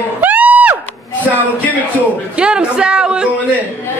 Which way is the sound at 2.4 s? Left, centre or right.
Centre.